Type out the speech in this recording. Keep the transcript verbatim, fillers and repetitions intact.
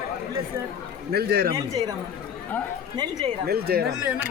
இல்லை சார். நெல் ஜெயராமன். நெல் ஜெயராமன். நெல் ஜெயராமன். நெல் ஜெயராமன். என்ன?